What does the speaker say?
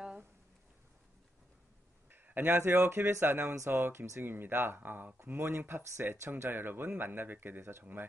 안녕하세요. KBS 아나운서 김승유입니다. 굿모닝 팝스 애청자 여러분 만나 뵙게 돼서 정말